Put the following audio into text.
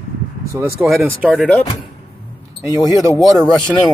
So let's go ahead and start it up, and you'll hear the water rushing in.